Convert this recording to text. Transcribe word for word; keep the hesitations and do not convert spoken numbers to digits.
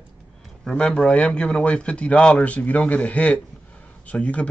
Remember, I am giving away fifty dollars if you don't get a hit. So you could